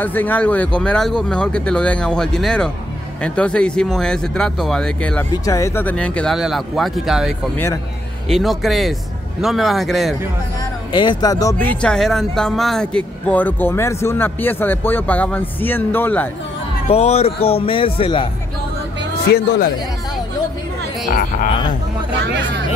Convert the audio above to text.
Hacen algo de comer algo, mejor que te lo den a vos el dinero. Entonces hicimos ese trato, ¿va? De que las bichas estas tenían que darle a la Cuaqui cada vez que comiera. Y no crees, no me vas a creer. Estas dos bichas eran tan más que por comerse una pieza de pollo pagaban $100. Por comérsela. $100. Ajá. Como tres veces.